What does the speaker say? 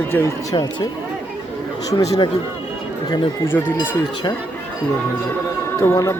যা ইচ্ছা আছে, শুনেছি নাকি এখানে পুজো দিলে সেই ইচ্ছা পূরণ হয়ে যায়। তো ওয়ান অফ।